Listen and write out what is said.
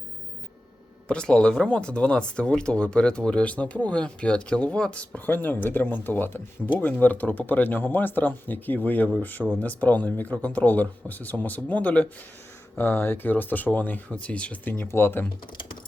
Прислали в ремонт 12-вольтовий перетворювач напруги 5 кВт з проханням відремонтувати. Був інвертор у попереднього майстра, який виявив, що несправний мікроконтролер ось у цьому субмодулі, який розташований у цій частині плати.